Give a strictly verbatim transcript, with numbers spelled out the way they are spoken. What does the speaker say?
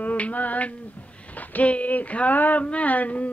Man, det kan man.